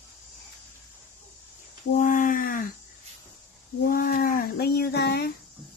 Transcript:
Wow. Wow, bao nhiêu ta?